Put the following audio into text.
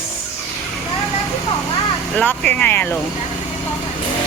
แล้วที่บอกว่า ล็อกยังไงอะลุง